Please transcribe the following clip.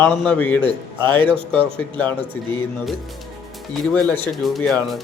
കാണുന്ന വീട് 1000 സ്ക്വയർ ഫീറ്റിലാണ് സ്ഥിതി ചെയ്യുന്നത്. 20 ലക്ഷം രൂപയാണ്.